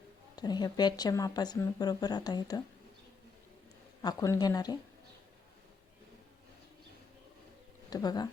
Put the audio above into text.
तर ह्या पॅचच्या मापाचं मी बरोबर आता इथं आखून घेणार आहे. तर बघा.